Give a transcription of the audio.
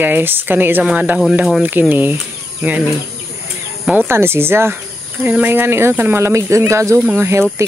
Guys, kani isa mga dahon-dahon kini ngani. Mauta na siya. Kani may ngani kan malamig ka mga healthy.